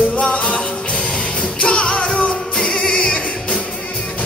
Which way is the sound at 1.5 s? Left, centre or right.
Left.